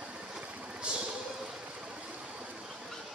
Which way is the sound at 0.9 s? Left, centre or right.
Right.